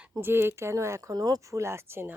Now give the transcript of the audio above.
যে কেন এখনও ফুল আসছে না।